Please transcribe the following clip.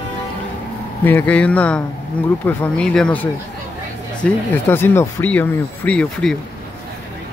Mira que hay un grupo de familia, no sé. Sí, está haciendo frío, amigo, frío, frío.